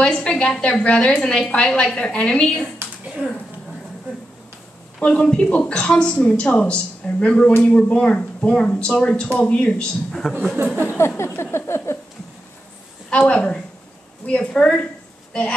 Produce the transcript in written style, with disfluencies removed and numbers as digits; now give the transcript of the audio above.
Boys forget their brothers and they fight like they're enemies. Like when people constantly tell us, I remember when you were born, it's already 12 years. However, we have heard that